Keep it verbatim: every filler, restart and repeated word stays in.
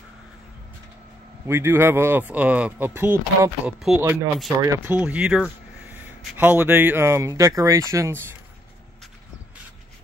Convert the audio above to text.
We do have a, a, a pool pump, a pool, uh, no, I'm sorry, a pool heater, holiday um, decorations.